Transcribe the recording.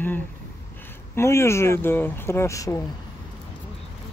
Ну, езжай, да, хорошо.